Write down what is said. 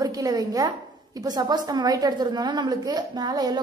கீழே வைங்க. இப்போ சப்போஸ் நம்ம ஒயிட் எடுத்திருந்தோம்னா நம்மளுக்கு மேலே எல்லோ.